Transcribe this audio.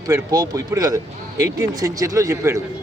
చెప్పాడు పోపు, ఇప్పుడు కాదు 18th సెంచరీలో చెప్పాడు.